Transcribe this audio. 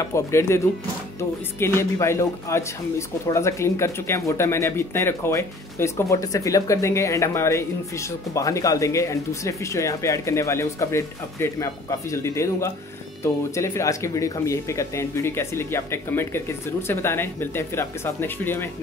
आपको अपडेट दे दूँ। तो इसके लिए भी भाई लोग आज हम इसको थोड़ा सा क्लीन कर चुके हैं। वाटर मैंने अभी इतना ही रखा हुआ है, तो इसको वाटर से फिलअप कर देंगे एंड हमारे इन फिश को बाहर निकाल देंगे एंड दूसरे फिश जो यहाँ पे ऐड करने वाले हैं उसका अपडेट मैं आपको काफ़ी जल्दी दे दूंगा। तो चलिए फिर आज के वीडियो को हम यहीं पे करते हैं। वीडियो कैसी लगी आपने कमेंट करके ज़रूर से बताना है। मिलते हैं फिर आपके साथ नेक्स्ट वीडियो में।